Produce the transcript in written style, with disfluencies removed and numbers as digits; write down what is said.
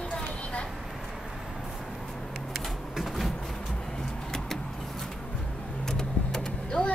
参ります。ドア。